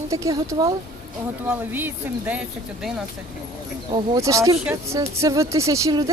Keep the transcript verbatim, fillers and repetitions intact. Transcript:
Таке готували? Готували вісім, десять, одинадцять. Ого, це ж скільки? А ще- Це, це ви тисячі людей?